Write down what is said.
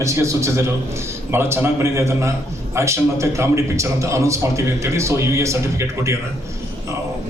ಮೆಚ್ಚುಗೆ ಸೂಚಿಸಿದರು. ಭಾಳ ಚೆನ್ನಾಗಿ ಬಂದಿದೆ, ಅದನ್ನು ಆ್ಯಕ್ಷನ್ ಮತ್ತು ಕಾಮಿಡಿ ಪಿಕ್ಚರ್ ಅಂತ ಅನೌನ್ಸ್ ಮಾಡ್ತೀವಿ ಅಂತೇಳಿ. So UA certificate ಕೊಟ್ಟಿದ್ದಾರೆ.